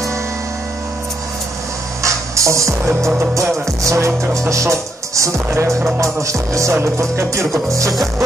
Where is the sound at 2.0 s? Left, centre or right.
Right.